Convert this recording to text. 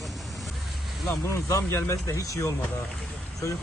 Ulan bunun zam gelmesi de hiç iyi olmadı ha. Çocuk.